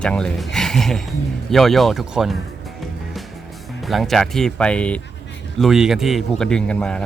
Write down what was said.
จังเลย โยโย่ทุกคน หลังจากที่ไป ลุยกันที่ภูกระดึงกันมา